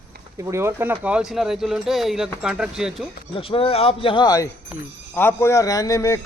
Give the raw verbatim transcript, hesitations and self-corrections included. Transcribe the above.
ఇప్పుడు ఎవరికన్నా కావాల్సిన రైతులు ఉంటే ఇలా కాంటాక్ట్ చేయొచ్చు. लक्ष्मण, आप यहाँ आए, आपको यहाँ रहने में।